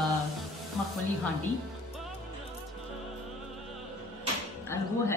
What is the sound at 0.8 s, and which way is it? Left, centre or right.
Music, centre.